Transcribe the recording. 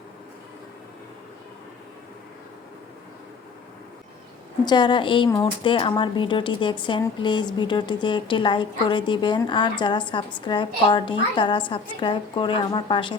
যারা এই মুহূর্তে আমার ভিডিওটি দেখছেন, প্লিজ ভিডিওটিতে একটি লাইক করে দিবেন। আর যারা সাবস্ক্রাইব করেনি তারা সাবস্ক্রাইব করে আমার পাশে।